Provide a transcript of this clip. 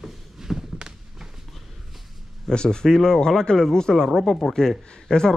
Esa es Fila. Ojalá que les guste la ropa porque esa